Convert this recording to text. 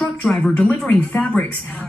Truck driver delivering fabrics.